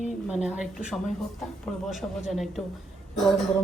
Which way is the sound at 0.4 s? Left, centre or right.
Centre.